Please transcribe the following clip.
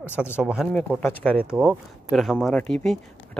1792 को टच करे तो फिर हमारा टीपी।